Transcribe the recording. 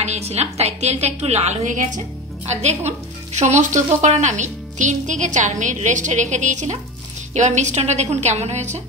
বানিয়েছিলাম, তাই তেলটা একটু লাল হয়ে গেছে। আর দেখুন, সমস্ত উপকরণ আমি 3 থেকে 4 মিনিট রেস্টে রেখে দিয়েছিলাম। এবার মিশ্রণটা দেখুন কেমন হয়েছে।